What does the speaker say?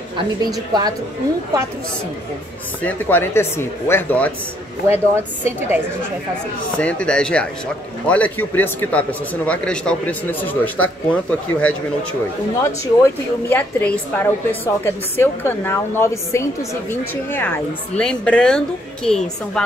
A Mi Band 4, 145. 145. O AirDots? O AirDots, 110 a gente vai fazer. R$ 110. Olha aqui o preço que tá, pessoal. Você não vai acreditar o preço nesses dois. Tá quanto aqui o Redmi Note 8? O Note 8 e o Mi A3 para o pessoal que é do seu canal, R$ 920. Lembrando que são